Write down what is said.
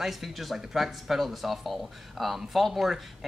Nice features like the practice pedal, the soft fallboard,